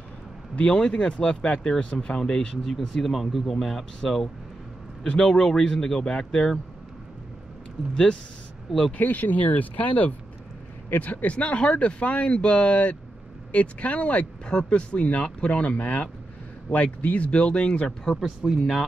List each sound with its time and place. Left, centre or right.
0.6 s speech: centre
5.0 s speech: left
7.9 s speech: centre
8.9 s speech: left; by 18.1 s centre
18.2 s speech: centre
18.6 s speech: centre